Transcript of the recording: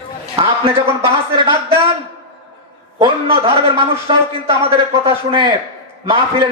আপনি যখন বাহাসের ডাক দেন, অন্য ধর্মের মানুষরাও কিন্তু আমাদের কথা শুনে মাহফিলে।